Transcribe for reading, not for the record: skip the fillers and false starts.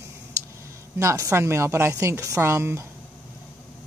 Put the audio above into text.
Not friend mail, but I think from